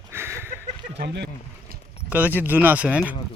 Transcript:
कदाचित जुना असेल, आहे ना?